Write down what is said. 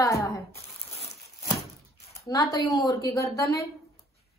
आया है ना तो ये मोर की गर्दन है।